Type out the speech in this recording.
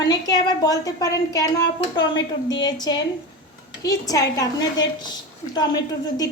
অনেকে আবার বলতে পারেন কেন আপু টমেটো দিয়েছেন, ইচ্ছা এটা আপনাদের, টমেটো যদি।